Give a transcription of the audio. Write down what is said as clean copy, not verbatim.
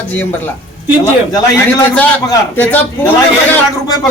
GM भरला. 3 GM. आणि ज्याला 1 लाख रुपये पगार, त्याचा पूर्ण ज्याला 1 लाख रुपये.